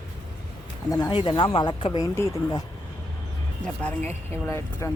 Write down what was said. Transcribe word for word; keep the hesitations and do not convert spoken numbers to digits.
அதனால் இதெல்லாம் வளர்க்க வேண்டியதுங்க. இதை பாருங்கள், எவ்வளோ எடுத்துகிட்டு வந்து.